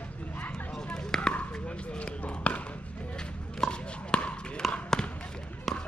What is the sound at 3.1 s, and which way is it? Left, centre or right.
Chop, left.